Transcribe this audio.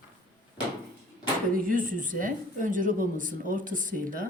Şöyle yüz yüze önce robamızın ortasıyla.